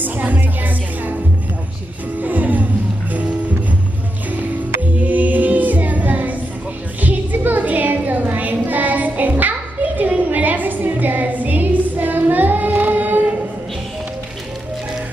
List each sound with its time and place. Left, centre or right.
0.0 s music: right
2.2 s music: right
5.0 s music: right
7.0 s a sound: right